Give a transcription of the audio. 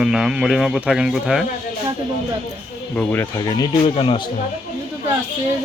নাম মরিয়ম আপু, থাকেন কোথায়? থাকে বগুড়াতে। বগুড়া থাকেন। ইউটিউবে কেন আসলেন? ইউটিউবে আসছে।